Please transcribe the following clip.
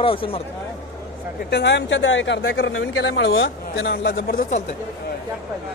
औषध मारतो. एकटेच आहे आमच्या त्या एक अर्धा एकर नवीन केलाय माळवं, त्यानं आणला, जबरदस्त चालतंय.